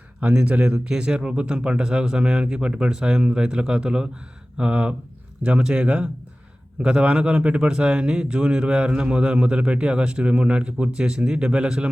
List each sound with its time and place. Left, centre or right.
0.2 s speech: right